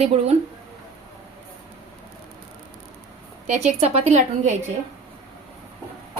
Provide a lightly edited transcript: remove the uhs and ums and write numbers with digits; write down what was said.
बुडवून त्याची एक चपाती लाटून घ्यायची.